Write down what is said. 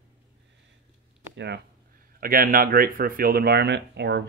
You know, again, not great for a field environment or